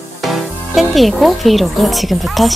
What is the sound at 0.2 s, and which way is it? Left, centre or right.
Speech, centre.